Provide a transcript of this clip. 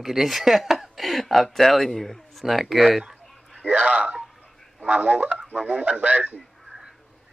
Get in. I'm telling you, it's not good. Yeah, my mom advised me.